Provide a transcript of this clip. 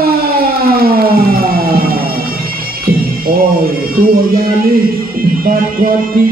អូយតួយ៉ាងនេះបាទគាត់គឺ